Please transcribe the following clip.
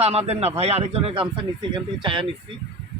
আমাদের না ভাই, আরেকজনের গামছা নিচ্ছি, এখান থেকে চায়া নিচ্ছি।